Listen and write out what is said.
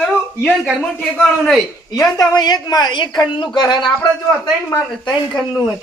ઈયન ઘરમાં ઠેકાણું નહીં. ઈયન તો હવે એક ખંડનું ઘર અને આપણે જો ત્રણ ખંડનું.